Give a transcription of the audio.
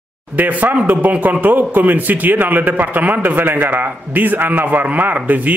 Des femmes de Bonconto, commune située dans le département de Vélingara, disent en avoir marre de vivre.